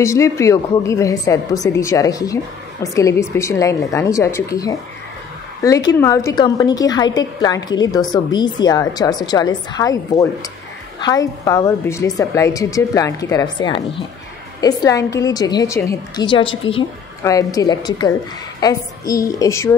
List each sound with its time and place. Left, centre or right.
0.0 s a woman's voice: centre